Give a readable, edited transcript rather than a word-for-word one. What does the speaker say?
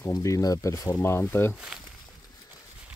Combină performantă.